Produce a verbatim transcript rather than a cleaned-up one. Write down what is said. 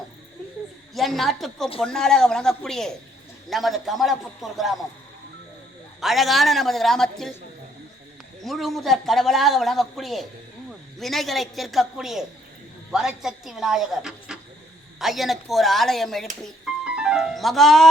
என் நாட்டுக்கும் பொன்னாளாக வழங்கக்கூடிய நமது கமலப்புத்தூர் கிராமம். அழகான நமது கிராமத்தில் முழு முதற் கடவுளாக வழங்கக்கூடிய, வினைகளை தீர்க்கக்கூடிய வரசக்தி விநாயகர் ஐயனுக்கு ஒரு ஆலயம் எழுப்பி மகா.